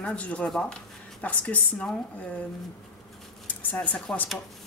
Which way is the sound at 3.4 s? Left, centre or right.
Left.